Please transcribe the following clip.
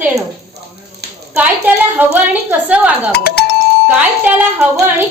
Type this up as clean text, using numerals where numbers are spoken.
देणं. काय त्याला हवं आणि कसं वागावं, काय त्याला हवं आणि.